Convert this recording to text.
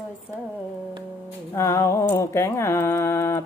Au kéng a